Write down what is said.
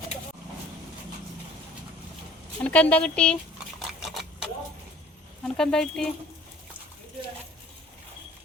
അനക്കെന്താ കിട്ടി? അനക്കെന്താ കിട്ടി?